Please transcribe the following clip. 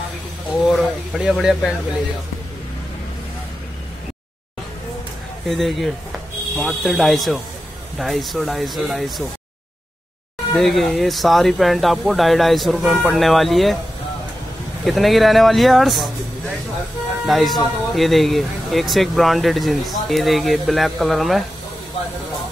और बढ़िया बढ़िया पैंट मिलेगी आपको। ये देखिए मात्र 250, 250, 250, 250। देखिए ये सारी पैंट आपको 250-250 रुपये में पड़ने वाली है। कितने की रहने वाली है हर्ष? 250। ये देखिए एक से एक ब्रांडेड जीन्स। ये देखिए ब्लैक कलर में।